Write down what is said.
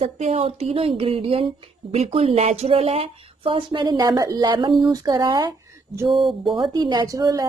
सकते हैं और तीनों इंग्रेडिएंट बिल्कुल नेचुरल है। फर्स्ट मैंने लेमन यूज करा है जो बहुत ही नेचुरल है।